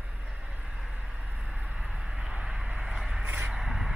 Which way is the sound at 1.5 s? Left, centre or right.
Centre.